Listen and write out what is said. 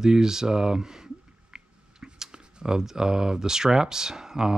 These of the straps.